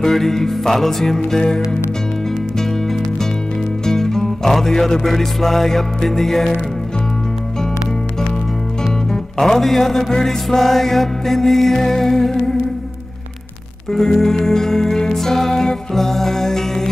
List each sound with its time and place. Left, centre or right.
0.0 s music: centre
1.4 s music: centre
3.8 s music: centre
9.1 s music: centre
13.9 s music: centre